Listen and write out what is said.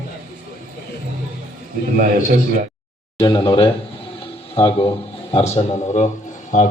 ಇದನ್ನು ಯಶಸ್ವಿ ಅಣ್ಣನವರೇ ಹಾಗೂ ಅರಸಣ್ಣನವರು ಹಾಗೂ.